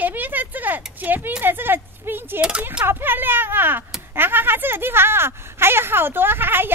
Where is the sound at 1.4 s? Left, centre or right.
Right.